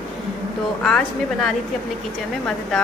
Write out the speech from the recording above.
तो आज मैं बना रही थी अपने किचन में मज़ेदार।